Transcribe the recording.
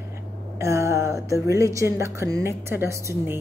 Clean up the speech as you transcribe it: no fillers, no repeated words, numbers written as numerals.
The religion that connected us to nature.